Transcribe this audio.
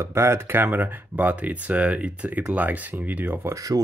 Bad camera, but it lags in video for sure.